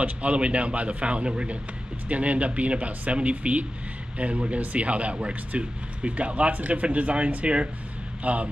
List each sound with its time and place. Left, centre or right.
0.0 s a man's voice: right